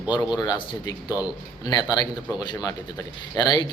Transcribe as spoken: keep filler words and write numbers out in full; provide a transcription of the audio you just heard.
বড় বড় রাজনৈতিক দল নেতারা কিন্তু প্রবাসের মাটিতে থাকে, এরাই।